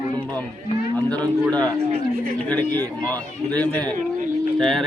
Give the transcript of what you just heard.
కుటుంబం అందరం కూడా ఇక్కడికి మా ఉదయమే తయారై.